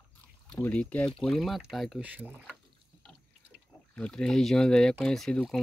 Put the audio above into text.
Curica é curimatá que eu chamo. Em outras regiões aí é conhecido como